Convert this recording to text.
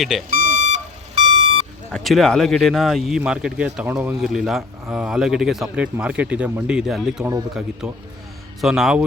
Actually ಆಲೂಗೆಡ್ಡೆನ ಈ ಮಾರ್ಕೆಟ್ಗೆ ತೊಗೊಂಡೋಗಂಗಿರಲಿಲ್ಲ. ಆಲೂಗೆಡ್ಡೆಗೆ separate market ಇದೆ, ಮಂಡಿ ಇದೆ, ಅಲ್ಲಿಗೆ ತೊಗೊಂಡೋಗ್ಬೇಕಾಗಿತ್ತು. ಸೊ ನಾವು.